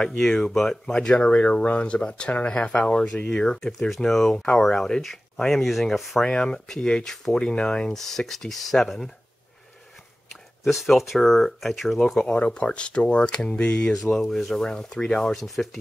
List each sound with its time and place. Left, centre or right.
0.0 s speech: centre
6.2 s speech: centre
7.9 s speech: centre
10.6 s speech: centre
12.2 s speech: left
14.1 s speech: centre